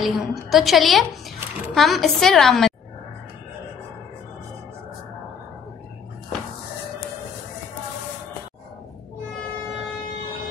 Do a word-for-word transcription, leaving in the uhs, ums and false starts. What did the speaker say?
हूँ। तो चलिए हम इससे राम मंदिर।